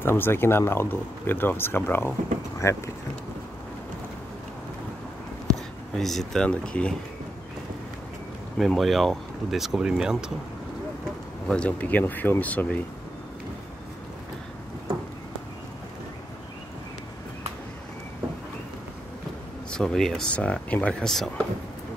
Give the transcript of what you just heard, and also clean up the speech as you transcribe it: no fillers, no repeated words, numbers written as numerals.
Estamos aqui na nau do Pedro Álvares Cabral, réplica, visitando aqui o Memorial do Descobrimento. Vou fazer um pequeno filme sobre essa embarcação.